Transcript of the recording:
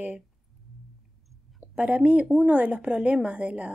Para mí, uno de los problemas de la